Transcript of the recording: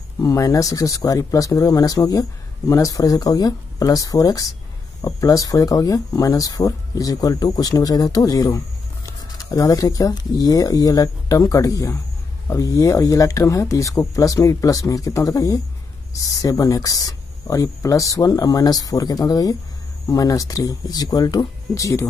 Minus x square, ये plus में minus में हो गया, minus four x का हो गया plus four x और प्लस फोर का हो गया minus four is equal to कुछ नहीं बचा इधर तो जीरो। अब यहाँ देख रहे हैं क्या, ये लाइक टर्म कट गया, अब ये और ये लाइक टर्म है तो इसको प्लस में भी प्लस में कितना होगा ये 7x और ये प्लस 1 और माइनस 4 कितना होगा ये minus 3 is equal to 0।